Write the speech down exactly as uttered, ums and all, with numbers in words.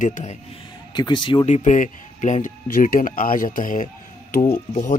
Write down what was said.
देता है, क्योंकि सी ओ डी पे प्लांट रिटर्न आ जाता है तो बहुत।